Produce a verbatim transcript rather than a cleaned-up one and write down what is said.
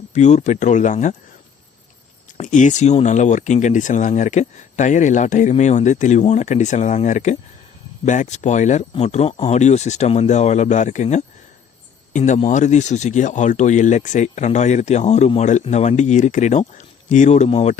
Pure petrol தாங்க. ஏசியும் நல்ல working கண்டிஷனில் தாங்க இருக்குது. டயர் எல்லா டயருமே வந்து தெளிவான கண்டிஷனில் தாங்க இருக்குது. பேக் ஸ்பாய்லர் மற்றும் ஆடியோ சிஸ்டம் வந்து அவைலபிளாக இருக்குங்க. இந்த மாருதி சுசுகி ஆல்டோ எல்எக்ஸ்ஐ ரெண்டாயிரத்தி ஆறு மாடல். இந்த வண்டி இருக்கிற இடம் ஈரோடு மாவட்டம்.